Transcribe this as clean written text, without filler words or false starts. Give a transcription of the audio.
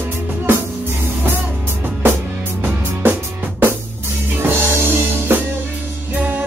Every year is getting.